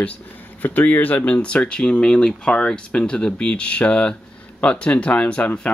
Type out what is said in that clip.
For 3 years I've been searching mainly parks, been to the beach about 10 times, haven't found.